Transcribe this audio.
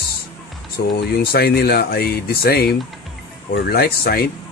So yung sign nila ay the same or like sign.